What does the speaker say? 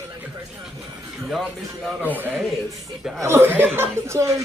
Y'all missing out on ass. God damn.